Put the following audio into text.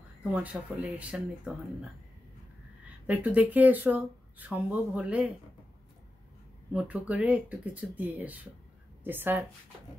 তোমার সাফল্যে ঈর্ষান্বিত হন না। তো একটু দেখে এসো, সম্ভব হলে মুঠো করে একটু কিছু দিয়ে এসো যে স্যার।